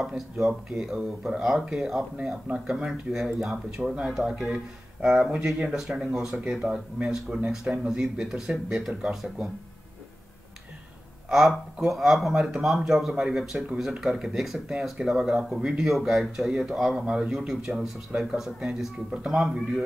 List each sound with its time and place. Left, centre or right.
0.1 s speech: centre
11.2 s speech: centre